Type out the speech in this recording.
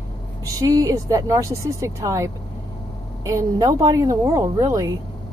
She is that narcissistic type, and nobody in the world really.